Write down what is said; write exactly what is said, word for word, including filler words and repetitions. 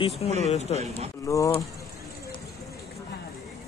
తీసుకుని కూడా వేస్ట్.